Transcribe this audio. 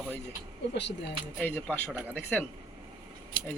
এই যে 500 টাকা, দেখছেন? এই।